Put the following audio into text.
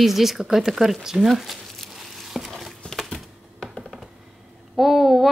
И здесь какая-то картина. О,